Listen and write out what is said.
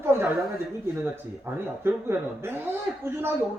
잘 자는 애들이 인기 있는 거지. 아니야. 결국에는 매일 꾸준하게 오는.